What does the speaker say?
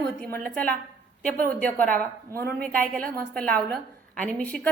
होती. म्हणलं चला ते पण उद्योग करावा, म्हणून मी काय केलं, मस्त लावलं आणि मी शिकत.